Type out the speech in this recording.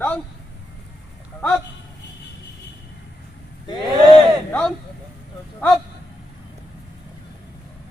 Down. Up. Down. Up.